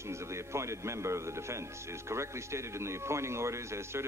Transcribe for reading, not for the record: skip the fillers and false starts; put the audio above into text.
Of the appointed member of the defense is correctly stated in the appointing orders as certified.